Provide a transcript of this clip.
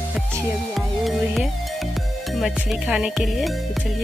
अच्छी अभी आई हुई है मछली खाने के लिए। तो चलिए।